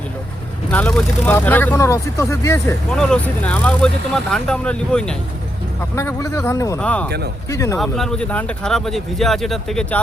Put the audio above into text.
দিল। নাহলে বলছে তোমার আপনাকে কোনো রসিদ টসিদ দিয়েছে? কোনো রসিদ নাই। আমাকে বলছে তোমার ধানটা আমরা নিবই নাই। আপনাকে বলে দিল ধান নেবো না? হ্যাঁ। কেন? কি জন্য বললো? আপনার বলছে ধানটা খারাপ আছে, ভিজা আছে, এটার থেকে।